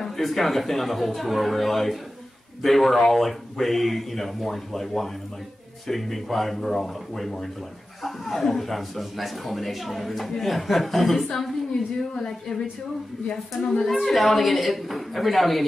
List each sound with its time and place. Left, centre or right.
0.0 s speech: centre
12.0 s speech: centre
13.6 s speech: centre
14.0 s speech: centre